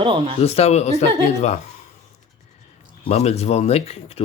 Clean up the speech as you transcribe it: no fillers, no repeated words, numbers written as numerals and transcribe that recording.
Zostały ostatnie dwa. Mamy dzwonek, który